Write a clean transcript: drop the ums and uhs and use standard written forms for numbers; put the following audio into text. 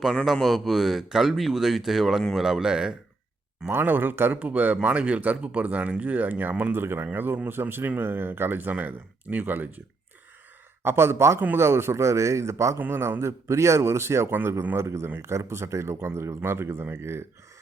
12ஆம் வகுப்பு கல்வி உதவித்தொகை வழங்கும் விழாவில் மாணவர்கள் மாணவிகள் கருப்பு பருதை அணிஞ்சு அங்கே அமர்ந்திருக்கிறாங்க. அது ஒரு முஸ்லீம் காலேஜ் தானே, அது நியூ காலேஜ். அப்போ அது பார்க்கும்போது அவர் சொல்கிறாரு, இதை பார்க்கும்போது நான் வந்து பெரியார் வரிசையாக உட்காந்துருக்கிறது மாதிரி இருக்குது எனக்கு, கருப்பு சட்டையில் உட்காந்துருக்கிறது மாதிரி இருக்குது எனக்கு.